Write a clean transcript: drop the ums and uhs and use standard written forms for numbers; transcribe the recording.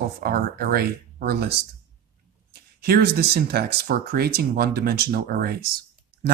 Of our array or list. Here is the syntax for creating one-dimensional arrays.